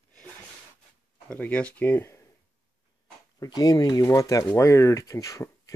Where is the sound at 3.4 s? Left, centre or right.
Left.